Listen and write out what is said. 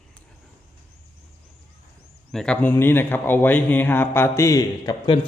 นะครับมุมนี้นะครับเอาไว้เฮฮาปาร์ตี้กับเพื่อน